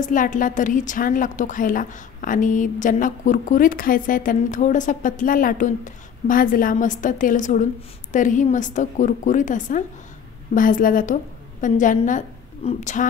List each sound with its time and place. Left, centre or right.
0.0 s a woman's voice: left